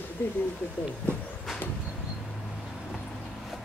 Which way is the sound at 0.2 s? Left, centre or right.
Left.